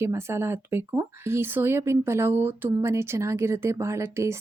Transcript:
ಮಸಾಲ ಹತ್ತಬೇಕು. ಈ ಸೋಯಾಬೀನ್ ಪಲಾವು ತುಂಬಾ ಚೆನ್ನಾಗಿರುತ್ತೆ, ಬಹಳ ಟೇಸ್ಟ್.